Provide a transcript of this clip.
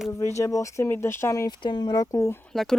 Wyjdzie, bo z tymi deszczami w tym roku.